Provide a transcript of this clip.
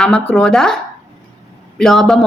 കാമക്രോധ ലോഭ.